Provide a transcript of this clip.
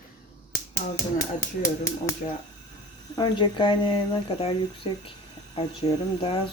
Altını açıyorum ocağı. Önce kaynayana kadar yüksek açıyorum. Daha